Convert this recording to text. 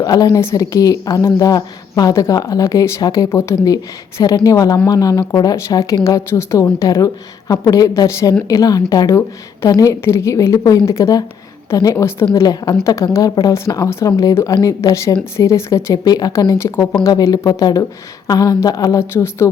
అలా అనేసరికి ఆనంద బాధగా అలాగే షాక్ అయిపోతుంది. శరణ్య వాళ్ళ అమ్మ నాన్న కూడా షాకింగ్గా చూస్తూ ఉంటారు. అప్పుడే దర్శన్ ఇలా అంటాడు, తనే తిరిగి వెళ్ళిపోయింది కదా, తనే వస్తుందిలే, అంత కంగారు పడాల్సిన అవసరం లేదు అని దర్శన్ సీరియస్గా చెప్పి అక్కడి నుంచి కోపంగా వెళ్ళిపోతాడు. ఆనంద అలా చూస్తూ.